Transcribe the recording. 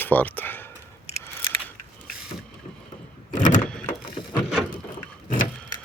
Czwarte.